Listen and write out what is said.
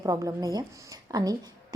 Problem नाही आहे. आणि.